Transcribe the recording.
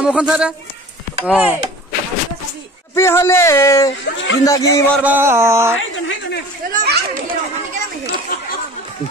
মুখখন চাই দে। অ। Happy Holi, জিন্দগি বৰবাদ।